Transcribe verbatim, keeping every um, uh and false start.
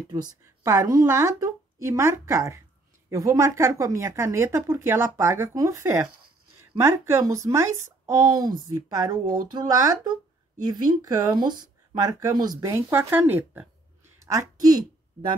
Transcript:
Para um lado e marcar. Eu vou marcar com a minha caneta porque ela apaga com o ferro. Marcamos mais onze para o outro lado e vincamos, marcamos bem com a caneta. Aqui, da